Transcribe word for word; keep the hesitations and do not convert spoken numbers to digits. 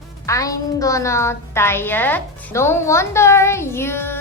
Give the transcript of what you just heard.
I'm gonna diet. No wonder you.